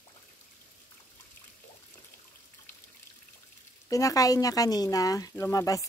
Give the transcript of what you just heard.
Pinakain niya kanina, lumabas.